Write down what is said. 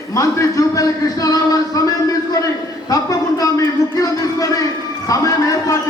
మంత్రి జూపల్లి కృష్ణారావు గారి సమయం తీసుకొని తప్పకుండా మీ ముఖ్యులను తీసుకొని సమయం ఏర్పాటు.